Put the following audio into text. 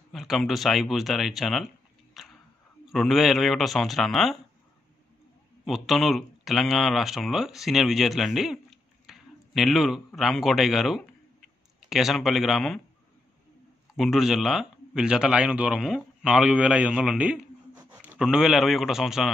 Welcome to Sai Poojitha right channel. 2021 సంవత్సరాన Uttanur Telangana రాష్ట్రంలో senior విజేతలండి. Nellore Ramakotaiah గారు, కేసనపల్లి గ్రామం, గుంటూరు జిల్లా. వీళ్ళ జత లాగిన దూరము 4500 అండి. 2021 సంవత్సరాన.